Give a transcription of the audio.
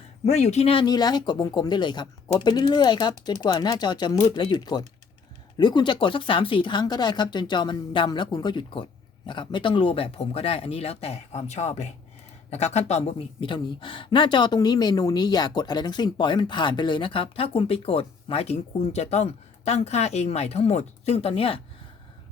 เมื่ออยู่ที่หน้านี้แล้วให้กดวงกลมได้เลยครับ กดไปเรื่อยๆครับจนกว่าหน้าจอจะมืดแล้วหยุดกด หรือคุณจะกดสัก 3-4 ครั้งก็ได้ครับ จนจอมันดำแล้วคุณก็หยุดกดนะครับ ไม่ต้องรัวแบบผมก็ได้ อันนี้แล้วแต่ความชอบเลย นะครับ ขั้นตอนมีเท่านี้ หน้าจอตรงนี้เมนูนี้อย่ากดอะไรทั้งสิ้นปล่อยให้มันผ่านไปเลยนะครับ ถ้าคุณไปกดหมายถึงคุณจะต้องตั้งค่าเองใหม่ทั้งหมด ซึ่งตอนเนี้ย